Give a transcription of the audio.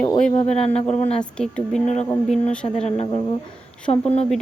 ওইভাবে রান্না করব না, আজকে একটু ভিন্ন রকম ভিন্ন স্বাদে রান্না করব। সম্পূর্ণ।